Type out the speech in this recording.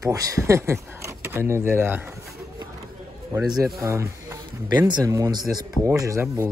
Porsche. I know that, what is it? Benson wants this Porsche, I believe.